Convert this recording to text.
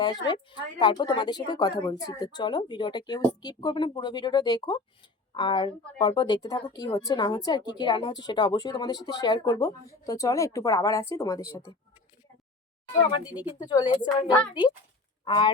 আসবে, তারপর তোমাদের সাথে কথা বলছি। তো চলো ভিডিওটা কেউ স্কিপ করবে না, পুরো ভিডিওটা দেখো আর পরপর দেখতে থাকো কি হচ্ছে না হচ্ছে আর কি কি রান্না হচ্ছে সেটা অবশ্যই তোমাদের সাথে শেয়ার করব। তো চলো একটু পর আবার আসি তোমাদের সাথে। তো আমার দিদি কিন্তু চলে এসেছে, আমার মেজদি। আর।